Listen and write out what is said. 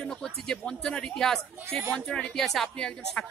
জন্য করছি যে বঞ্চনার ইতিহাস, সেই বঞ্চনার ইতিহাসে আপনি একজন সাক্ষী।